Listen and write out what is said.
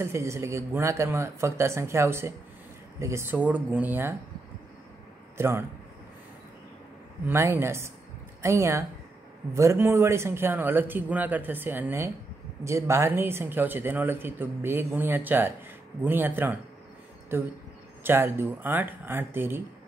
થઈ જશે, એટલે કે ગુણાકારમાં ફક્ત આ સંખ્યા આવશે, એટલે કે 16 ગુણ્યા 3 માઇનસ અહીંયા વર્ગમૂળવાળી સંખ્યાનો અલગથી ગુણાકાર થશે અને જે બહારની સંખ્યાઓ છે તેનો અલગથી, તો 2 ગુણ્યા 4 ગુણ્યા 3, તો 4 દુ 8, 8 તેરી.